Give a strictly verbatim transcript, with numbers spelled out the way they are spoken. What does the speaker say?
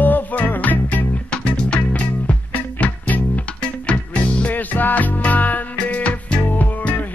Over. Replace that man before.